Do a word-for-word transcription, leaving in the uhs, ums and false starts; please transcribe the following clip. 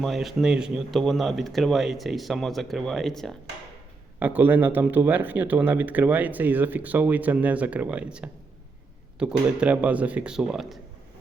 Маєш нижню, то вона відкривається і сама закривається. А коли на там ту верхню, то вона відкривається і зафіксовується, не закривається. То коли треба зафіксувати.